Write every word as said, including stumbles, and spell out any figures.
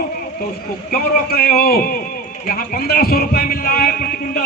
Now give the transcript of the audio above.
तो उसको क्यों रोक रहे हो? यहाँ पंद्रह सौ रुपए मिल रहा है प्रति कुंटल।